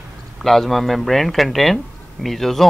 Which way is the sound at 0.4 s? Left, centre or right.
Centre.